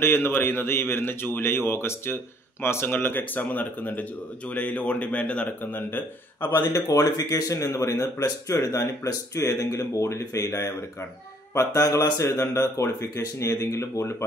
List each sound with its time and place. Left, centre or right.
0.0 s speech: left; by 5.7 s centre
5.7 s speech: left
6.7 s speech: left